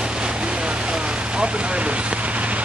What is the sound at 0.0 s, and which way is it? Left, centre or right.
Vehicle, right.